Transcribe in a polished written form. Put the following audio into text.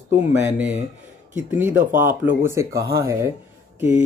तो मैंने कितनी दफ़ा आप लोगों से कहा है कि।